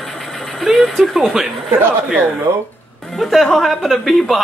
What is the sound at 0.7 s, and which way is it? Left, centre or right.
Speech, centre.